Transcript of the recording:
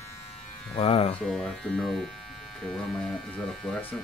Wow. So I have to know, okay, where am I at? Is that a fluorescent?